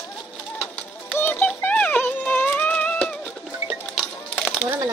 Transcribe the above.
You can find love. Mura man.